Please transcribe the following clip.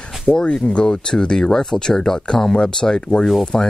Or you can go to the riflechair.com website where you will find